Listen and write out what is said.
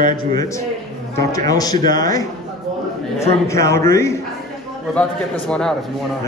Graduate, Dr. Elshaddai from Calgary. We're about to get this one out if you want to.